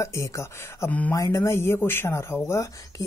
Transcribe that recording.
ए का। अब माइंड में ये क्वेश्चन आ रहा होगा कि